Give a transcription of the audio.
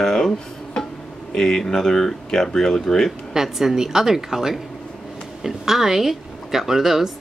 Have another Gabriella grape. That's in the other color. And I got one of those.